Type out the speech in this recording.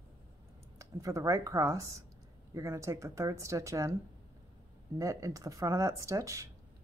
And for the right cross, you're going to take the third stitch in, knit into the front of that stitch,